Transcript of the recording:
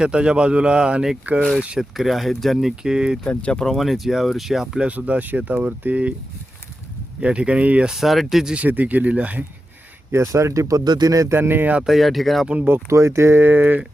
शेताच्या बाजूला अनेक शेतकरी आहेत ज्यांनी की त्यांच्याप्रमाणेच यावर्षी आपल्यासुद्धा शेतावरती या ठिकाणी SRTची शेती केलेली आहे. SRT पद्धतीने त्यांनी आता या ठिकाणी आपण बघतोय ते.